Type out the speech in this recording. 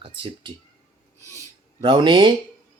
Ka chip ti. Brownie.